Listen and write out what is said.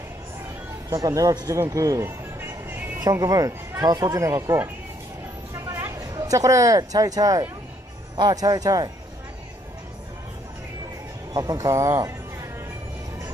잠깐, 내가 지금 그 현금을 다 소진해갖고. 초콜릿 ใช่ ใช่ 아, ใช่ ใช่ ขอบคุณครับ.